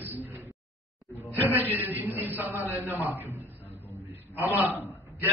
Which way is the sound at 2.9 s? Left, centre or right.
Left.